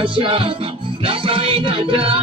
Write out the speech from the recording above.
Shaka na baina.